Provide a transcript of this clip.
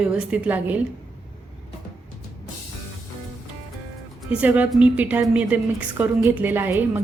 व्यवस्थित लागेल. हे सगळं मी पिठामध्ये मिक्स करून घेतलेलं आहे. मग.